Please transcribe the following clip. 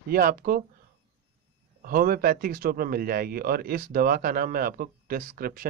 ये आपको homeopathic store पर मिल जाएगी और इस दवा का नाम मैं आपको डिस्क्रिप्शन।